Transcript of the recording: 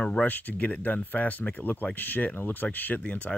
Rush to get it done fast and make it look like shit, and it looks like shit the entire